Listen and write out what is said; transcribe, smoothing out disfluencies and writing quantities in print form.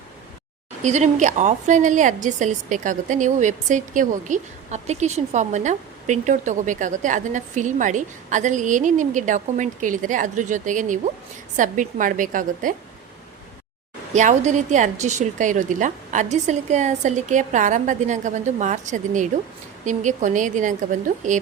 ಇದು ನಿಮಗೆ ಆಫ್ಲೈನಲ್ಲಿ ಅರ್ಜಿ ಸಲ್ಲಿಸಬೇಕಾಗುತ್ತೆ. ನೀವು ವೆಬ್ಸೈಟ್ಗೆ ಹೋಗಿ ಅಪ್ಲಿಕೇಶನ್ ಫಾರ್ಮನ್ನು ಪ್ರಿಂಟೌಟ್ ತೊಗೋಬೇಕಾಗುತ್ತೆ. ಅದನ್ನು ಫಿಲ್ ಮಾಡಿ, ಅದರಲ್ಲಿ ಏನೇನು ನಿಮಗೆ ಡಾಕ್ಯುಮೆಂಟ್ ಕೇಳಿದರೆ ಅದ್ರ ಜೊತೆಗೆ ನೀವು ಸಬ್ಮಿಟ್ ಮಾಡಬೇಕಾಗುತ್ತೆ. ಯಾವುದೇ ರೀತಿ ಅರ್ಜಿ ಶುಲ್ಕ ಇರೋದಿಲ್ಲ. ಅರ್ಜಿ ಸಲ್ಲಿಕೆಯ ಪ್ರಾರಂಭ ದಿನಾಂಕ ಬಂದು ಮಾರ್ಚ್ 17. ನಿಮಗೆ ಕೊನೆಯ ದಿನಾಂಕ ಬಂದು.